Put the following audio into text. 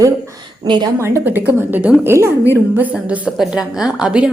நேராக மண்டபத்துக்கு வந்ததும் எல்லாருமே ரொம்ப சந்தோஷப்படுறாங்க.